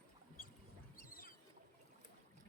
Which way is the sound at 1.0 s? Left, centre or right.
Left.